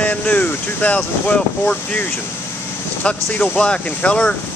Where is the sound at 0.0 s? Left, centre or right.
Left.